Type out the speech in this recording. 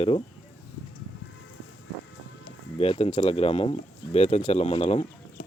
బేతంచెర్ల గ్రామం, బేతంచెర్ల మండలం.